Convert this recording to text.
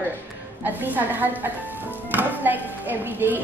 At least, at most like every day.